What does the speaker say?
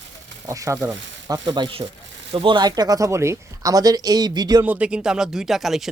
অসাধারণ, মাত্র 2200। তো বোন আরেকটা কথা বলি, আমাদের এই ভিডিওর মধ্যে কিন্তু আমরা দুইটা কালেকশন।